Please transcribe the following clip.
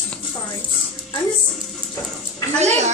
Sorry. I'm just. You really are.